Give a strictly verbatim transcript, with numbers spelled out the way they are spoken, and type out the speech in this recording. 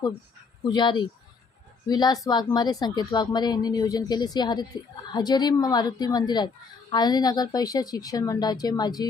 पुजारी विलास वाघमारे, संकेत वाघमारे यांनी नियोजन केले. श्री हरी हजेरी मारुती मंदिरात आळंदी नगर परिषद शिक्षण मंडळाचे माजी.